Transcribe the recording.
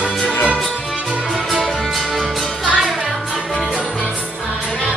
Fly around my little miss, fly around.